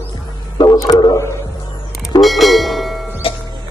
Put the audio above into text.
ನಮಸ್ಕಾರ. ಇವತ್ತು.